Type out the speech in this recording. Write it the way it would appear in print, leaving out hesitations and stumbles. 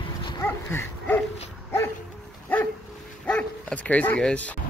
That's crazy, guys.